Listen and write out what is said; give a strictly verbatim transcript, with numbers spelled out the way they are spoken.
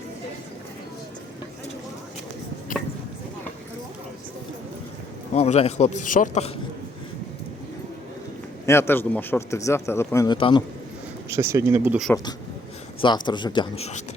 Вам вже є хлопці в шортах. Я теж думав шорти взяти, але пам'ятаю, та ну, ще сьогодні не буду в шортах. Завтра вже вдягну шорти.